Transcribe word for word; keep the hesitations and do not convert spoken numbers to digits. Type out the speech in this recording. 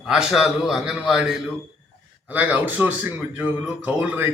ఆశాలు, అంగన్వాడీలు, అలాగే అవుట్సోర్సింగ్ ఉద్యోగులు, కౌలు రైతులు.